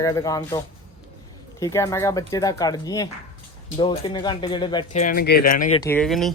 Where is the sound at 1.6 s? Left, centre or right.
Centre.